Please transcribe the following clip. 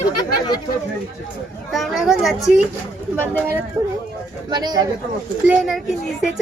তো আমরা এখন যাচ্ছি বন্দে ভারত করে, মানে প্লেন আর কি নিচে।